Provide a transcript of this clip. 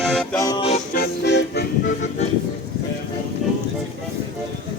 Та щасливі.